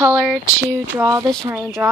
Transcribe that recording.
Color to draw this raindrop.